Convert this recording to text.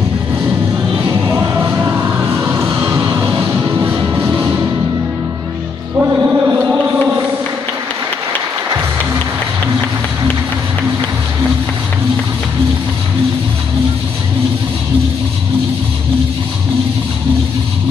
Fuerte, fuerte los aplausos.